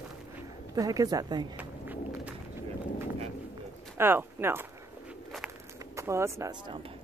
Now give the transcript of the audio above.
The heck is that thing? Oh, no. Well, that's not a stump.